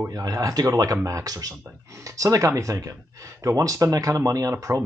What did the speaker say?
I have to go to like a Max or something. So that got me thinking, do I want to spend that kind of money on a Pro